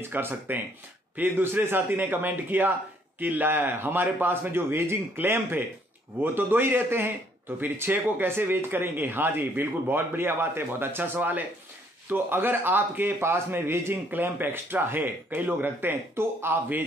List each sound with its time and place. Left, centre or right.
0.0 s a man's voice: right